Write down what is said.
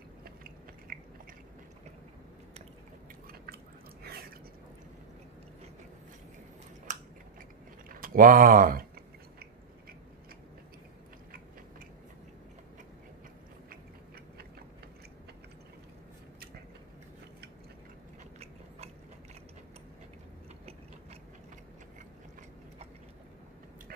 와.